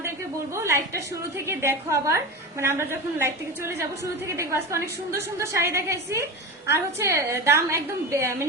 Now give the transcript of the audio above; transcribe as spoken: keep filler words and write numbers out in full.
তোমাদেরকে বলবো লাইভটা শুরু থেকে দেখো আবার, মানে আমরা যখন লাইভ থেকে চলে যাব শুরু থেকে দেখবো। আজকে অনেক সুন্দর সুন্দর শাড়ি দেখাইছি, আর হচ্ছে দাম একদম।